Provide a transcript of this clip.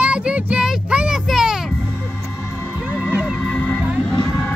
Andrew James Peniston.